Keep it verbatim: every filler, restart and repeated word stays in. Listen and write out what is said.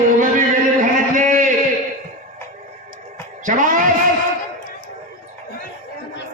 दोघं बी गरीब घरातले. शबास.